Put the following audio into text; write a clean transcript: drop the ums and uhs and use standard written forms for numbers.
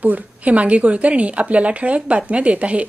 हेमांगी कुलकर्णी आपल्याला ठळक बातम्या देत आहे.